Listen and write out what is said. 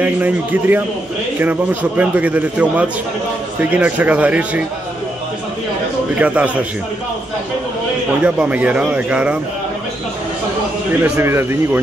ΑΕΚ να είναι νικήτρια και να πάμε στο πέμπτο και τελευταίο μάτς και εκεί να ξεκαθαρίσει η κατάσταση. Λοιπόν, για πάμε γερά, εκάρα. Είμαι στη βυζαντινή γωνιά.